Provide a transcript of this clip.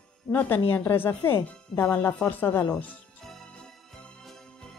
No tenien res a fer davant la força de l'ós.